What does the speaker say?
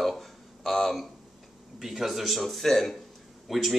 Because they're so thin, which means